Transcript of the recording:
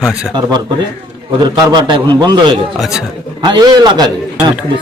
কারবার করে, ওদের কারবারটা এখন বন্ধ হয়ে গেছে। হ্যাঁ, এই এলাকারই। হ্যাঁ, পুলিশ।